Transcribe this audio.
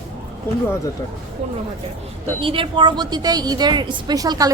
15,000 টাকা। 15,000। তো ঈদের পরবর্তীতে ঈদের স্পেশাল।